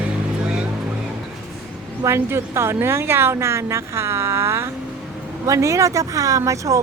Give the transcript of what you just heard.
วันหยุดต่อเนื่องยาวนานนะคะ วันนี้เราจะพามาชม